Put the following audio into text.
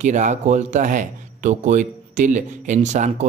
की राह खोलता है, तो कोई तिल इंसान को।